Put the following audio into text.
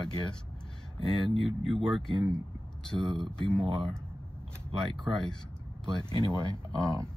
I guess. And you working to be more like Christ. But anyway,